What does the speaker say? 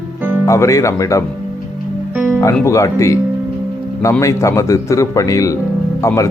அவரே நம்மிடம் அன்பு காட்டி நம்மை தமது திருப்பணியில்.